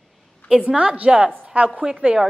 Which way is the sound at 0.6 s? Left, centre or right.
Right.